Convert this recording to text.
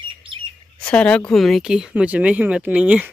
सारा घूमने की मुझ में हिम्मत नहीं है।